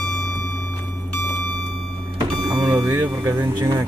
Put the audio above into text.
Vamos los videos porque hace un chingo de